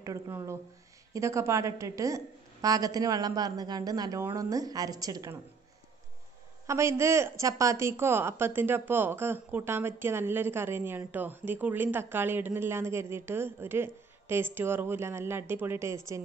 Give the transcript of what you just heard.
ഇട്ട് കൊടുക്കണുള്ളൂ. ഇതൊക്കെ പാടിട്ടിട്ട് പാകത്തിന് വെള്ളം പാർന്ന് കണ്ട് നല്ലോണം ഒന്ന് അരച്ചെടുക്കണം. അപ്പോൾ ഇത് ചപ്പാത്തിക്കോ അപ്പത്തിന്റെ ഒപ്പമോ ഒക്കെ കൂട്ടാൻ പറ്റിയ നല്ലൊരു കറി തന്നെയാണ് കേട്ടോ. ഇതിൽ ഉള്ളിയും തക്കാളി ഇടുന്നില്ല എന്ന് കരുതിയിട്ട് ഒരു ടേസ്റ്റ് കുറവില്ല, നല്ല അടിപൊളി ടേസ്റ്റ്.